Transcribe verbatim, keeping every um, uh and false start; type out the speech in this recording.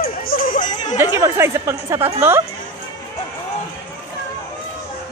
Diyan kayo mag-slide sa, pang- sa tatlo?